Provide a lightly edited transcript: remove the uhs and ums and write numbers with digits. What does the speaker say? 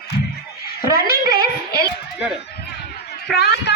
Running race.